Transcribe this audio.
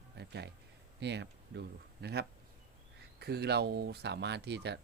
ประทับใจนี่ครับดูนะครับ คือเราสามารถที่จะ